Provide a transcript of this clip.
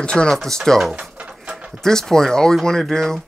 And turn off the stove. At this point, all we want to do